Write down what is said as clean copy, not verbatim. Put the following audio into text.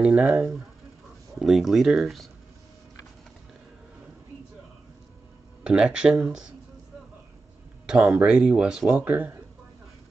99, League Leaders, Connections, Tom Brady, Wes Welker.